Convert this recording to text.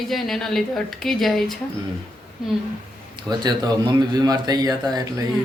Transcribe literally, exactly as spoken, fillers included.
જાય ને એના લીધે અટકી જાય છે. હમ. હમ. વચ્ચે તો મમ્મી બીમાર થઈ ગયા હતા એટલે એ.